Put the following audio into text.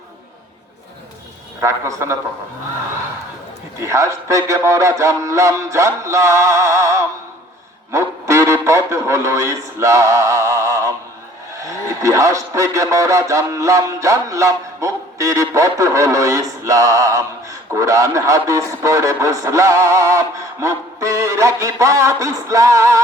রাগ করছে না তো? ইতিহাস থেকে মোরা জানলাম জানলাম মুক্তির পথ হলো ইসলাম। ইতিহাস থেকে মোরা জানলাম জানলাম মুক্তির পথ হলো ইসলাম। কোরআন হাদিস পড়ে বুঝলাম মুক্তির একই পথ ইসলাম।